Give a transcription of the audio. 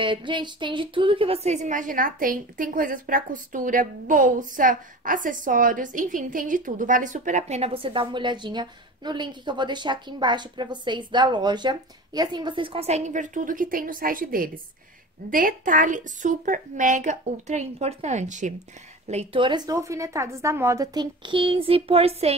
Gente, tem de tudo que vocês imaginar, tem. Tem coisas pra costura, bolsa, acessórios, enfim, tem de tudo. Vale super a pena você dar uma olhadinha no link que eu vou deixar aqui embaixo pra vocês da loja. E assim vocês conseguem ver tudo que tem no site deles. Detalhe super, mega, ultra importante. Leitoras do Alfinetadas da Moda tem 15%